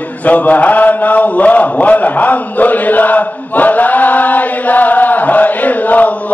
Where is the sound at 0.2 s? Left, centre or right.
Left.